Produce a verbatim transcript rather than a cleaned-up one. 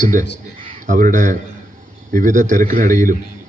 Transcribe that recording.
അവരുടെ വിവിധ തിരക്കിനിടയിലും.